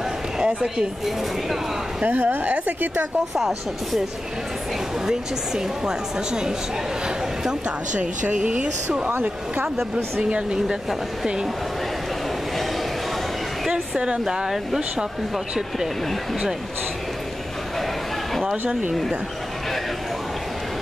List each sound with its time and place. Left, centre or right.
0.5 s speech: right
2.0 s speech: right
3.3 s speech: centre
5.0 s speech: centre
7.9 s speech: right
13.7 s a woman's voice: right